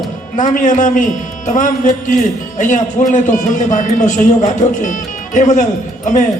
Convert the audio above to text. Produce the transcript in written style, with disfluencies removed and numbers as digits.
નામી અનામી તમામ વ્યક્તિએ અહીંયા ફૂલને તો ફૂલની પાકડીનો સહયોગ આપ્યો છે, એ બદલ અમે.